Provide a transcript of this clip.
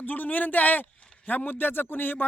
जोडून विनंती आहे, ह्या मुद्द्याचं कुणीही.